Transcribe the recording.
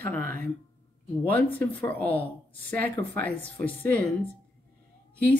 Time, once and for all, sacrifice for sins, he